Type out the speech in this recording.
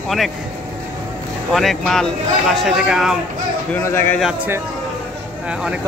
অনেক অনেক মাল রাজশাহী থেকে আম বিভিন্ন জায়গায় যাচ্ছে। অনেক।